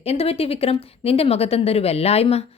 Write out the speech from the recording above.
എന്തു പറ്റി വിക്രം, നിന്റെ മുഖത്തെന്തൊരു വല്ലായ്മ?